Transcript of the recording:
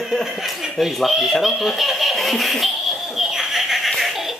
He's laughing his head off, look.